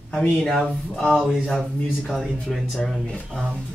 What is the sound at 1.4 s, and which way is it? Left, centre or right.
Speech, left.